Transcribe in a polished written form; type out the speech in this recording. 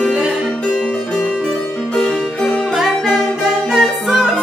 Manam.